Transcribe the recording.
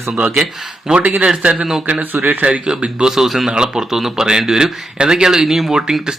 സ്വന്തമാക്കിയ. വോട്ടിങ്ങിന്റെ അടിസ്ഥാനത്തിൽ നോക്കുകയാണെങ്കിൽ സുരേഷ് ആയിരിക്കും ബിഗ് ബോസ് ഹൗസിൽ നാളെ പുറത്തുനിന്ന് പറയേണ്ടി വരും. എന്തൊക്കെയാണ് ഇനിയും വോട്ടിംഗ്.